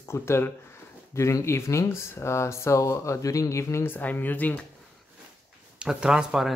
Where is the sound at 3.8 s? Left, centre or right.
Left.